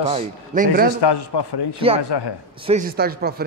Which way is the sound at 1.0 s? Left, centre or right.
Left.